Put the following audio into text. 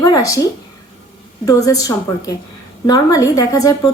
এবার আসি ডোজেস সম্পর্কে। নর্মালি দেখা যায়।